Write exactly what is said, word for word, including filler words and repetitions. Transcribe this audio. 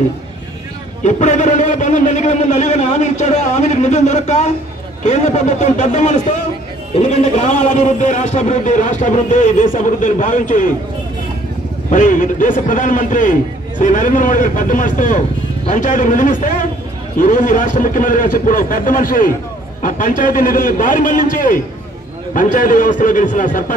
ఎప్పుడైతే రెండు వేల పంతొమ్మిది ఎన్నికల ముందు అలిగిన హామీ ఇచ్చాడో హామీకి నిధులు దొరక్క కేంద్ర ప్రభుత్వం పెద్ద మనసుతో, ఎందుకంటే గ్రామాల అభివృద్ధి రాష్ట్ర అభివృద్ధి, రాష్ట్ర అభివృద్ధి దేశ అభివృద్ధి అని భావించి మరి దేశ ప్రధానమంత్రి శ్రీ నరేంద్ర మోడీ గారు పెద్ద మనసుతో పంచాయతీ నిధులిస్తే, ఈ రోజు రాష్ట్ర ముఖ్యమంత్రి గారు చెప్పుకున్న పెద్ద మనిషి ఆ పంచాయతీ నిధుల్ని దారి మళ్లించి పంచాయతీ వ్యవస్థలో గెలిచిన సర్పంచ్.